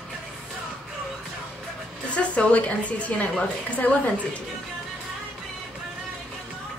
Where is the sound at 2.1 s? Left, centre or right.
Left.